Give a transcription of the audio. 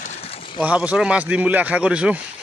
অহা বছৰৰ মাছ দিম বুলি আশা কৰিছোঁ।